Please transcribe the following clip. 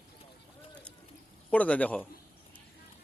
ক'ত আছে দেখো।